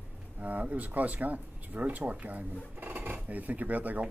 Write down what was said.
It was a close game. It's a very tight game. And you think about they got